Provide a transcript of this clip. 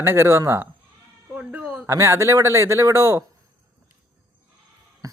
തന്നെ കയറി വന്നതാ. കൊണ്ടുപോകും. അമ്മ അതിലെ വിടല്ലേ, ഇതിലെ വിടോ.